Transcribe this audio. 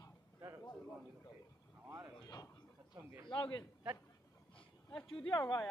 Log in. चूतिया होगा।